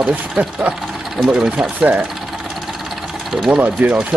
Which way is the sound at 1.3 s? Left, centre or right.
Centre.